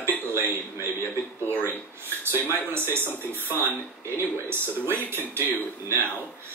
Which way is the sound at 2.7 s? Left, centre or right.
Right.